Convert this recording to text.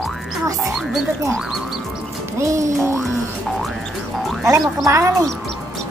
Awas buntutnya. Wih, kalian mau kemana nih?